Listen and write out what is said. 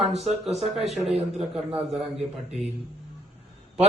माणसं कसं काय षडयंत्र करणार जरांगे पाटील?